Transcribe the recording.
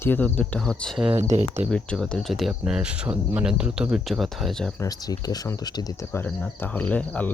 দ্বিতীয় তদবিরটা হচ্ছে দেরিতে বীর্যপাতের, যদি আপনার মানে দ্রুত বীর্যপাত হয়ে যায়, আপনার স্ত্রীকে সন্তুষ্টি দিতে পারেন না, তাহলে আল্লাহ।